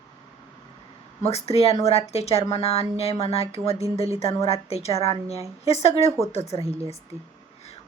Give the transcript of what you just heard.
मग स्त्रियांवर अत्याचार म्हणा, अन्याय म्हणा किंवा दीनदलितांवर अत्याचार, अन्याय हे सगळे होतच राहिले असते.